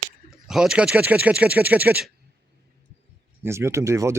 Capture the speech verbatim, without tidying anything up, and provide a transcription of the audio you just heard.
Chodź, chodź, chodź, chodź, chodź, chodź, chodź, chodź, chodź. Nie zmiotłem tej wody.